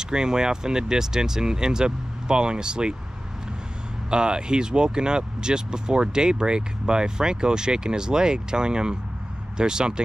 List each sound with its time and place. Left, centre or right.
0.0 s speech: centre
4.1 s speech: right